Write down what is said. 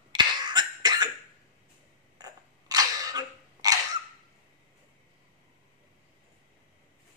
(no speech)